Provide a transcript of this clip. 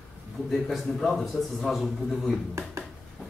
Буде якась неправда, все це зразу буде видно.